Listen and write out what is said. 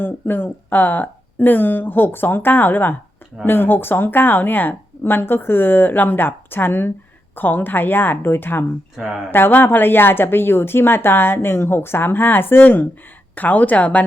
1629หรือเปล่า1629เนี่ยมันก็คือลำดับชั้นของทายาทโดยธรรม ใช่ แต่ว่าภรรยาจะไปอยู่ที่มาตรา1635ซึ่งเขาจะบรร